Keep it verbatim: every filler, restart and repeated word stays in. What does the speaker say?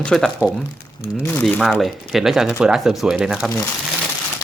ช่วยตัดผมอืมดีมากเลย เห็นแล้วอยากจะเปิดร้านเสริมสวยเลยนะครับเนี่ย